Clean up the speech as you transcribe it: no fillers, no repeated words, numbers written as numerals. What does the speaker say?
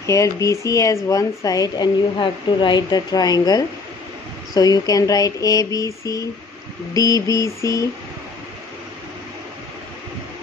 Here BC as one side and you have to write the triangle. So you can write ABC, DBC.